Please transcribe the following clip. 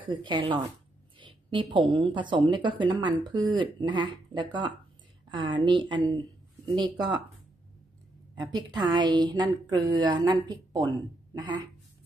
คือแครอท นี่ผงผสมนี่ก็คือน้ำมันพืชนะคะแล้วก็ นี่อันนี้ก็ พริกไทยนั่นเกลือนั่นพริกป่นนะคะ